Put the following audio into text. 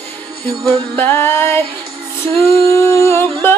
You were my too much.